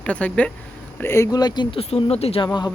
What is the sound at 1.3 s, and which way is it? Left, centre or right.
Speech, left.